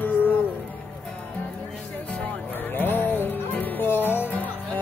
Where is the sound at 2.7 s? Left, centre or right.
Left.